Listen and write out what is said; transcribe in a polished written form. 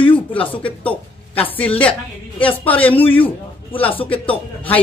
Pu laso ketok kaselet, as per MOU pu laso ketok hai.